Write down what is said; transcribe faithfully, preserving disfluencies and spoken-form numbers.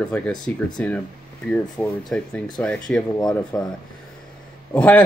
Of like a Secret Santa beer forward type thing. So I actually have a lot of uh, Ohio.